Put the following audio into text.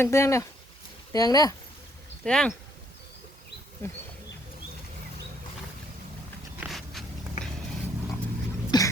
เตืองเด้อ เตืองเด้อ เตือง.